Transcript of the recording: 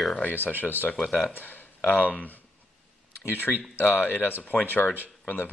I guess I should have stuck with that. You treat it as a point charge from the